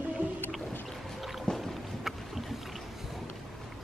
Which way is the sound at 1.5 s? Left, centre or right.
Centre.